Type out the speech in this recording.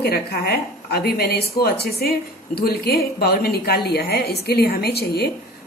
के रखा है। अभी मैंने इसको अच्छे से धुल के एक बाउल में निकाल लिया है। इसके लिए हमें चाहिए।